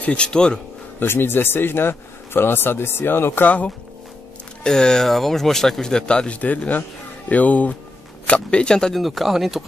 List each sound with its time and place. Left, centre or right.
0.0 s speech: centre
0.9 s speech: left
4.6 s speech: centre
9.0 s speech: centre